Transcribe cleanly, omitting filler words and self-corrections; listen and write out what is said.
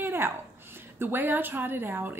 It out. The way I tried it out